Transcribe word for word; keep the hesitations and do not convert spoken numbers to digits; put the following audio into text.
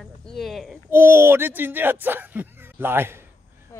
耶！哦，你真正赞！来。